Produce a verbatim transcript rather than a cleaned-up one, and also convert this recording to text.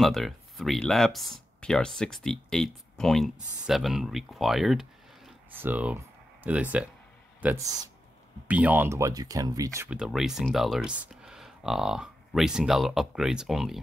Another three laps, P R sixty-eight point seven required. So as I said, that's beyond what you can reach with the Racing Dollars, uh, Racing Dollar upgrades only.